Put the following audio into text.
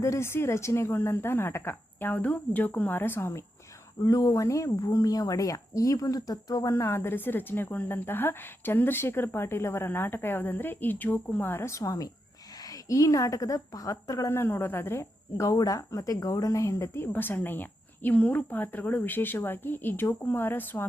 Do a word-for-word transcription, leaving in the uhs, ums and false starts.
ಆಧರಿಸಿ ರಚನೆಗೊಂಡಂಥ ನಾಟಕ ಯಾವುದು? ಜೋಕುಮಾರ ಸ್ವಾಮಿ. ಉಳುವವನೇ ಭೂಮಿಯ ಒಡೆಯ, ಈ ಒಂದು ತತ್ವವನ್ನು ಆಧರಿಸಿ ರಚನೆಗೊಂಡಂತಹ ಚಂದ್ರಶೇಖರ್ ಪಾಟೀಲ್ ಅವರ ನಾಟಕ ಯಾವುದಂದರೆ ಈ ಜೋಕುಮಾರ ಸ್ವಾಮಿ. ಈ ನಾಟಕದ ಪಾತ್ರಗಳನ್ನು ನೋಡೋದಾದರೆ ಗೌಡ ಮತ್ತು ಗೌಡನ ಹೆಂಡತಿ ಬಸಣ್ಣಯ್ಯ, ಈ ಮೂರು ಪಾತ್ರಗಳು ವಿಶೇಷವಾಗಿ ಈ ಜೋಕುಮಾರ ಸ್ವಾಮಿ.